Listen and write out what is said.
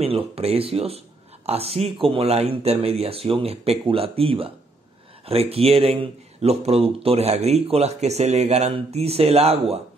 Los precios, así como la intermediación especulativa. Requieren los productores agrícolas que se les garantice el agua.